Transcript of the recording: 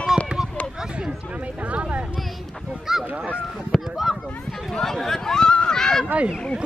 Hey.